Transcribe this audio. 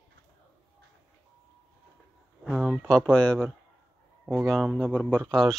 Papaya bir olganimda bir qarich.